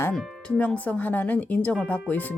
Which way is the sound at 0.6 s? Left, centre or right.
Left.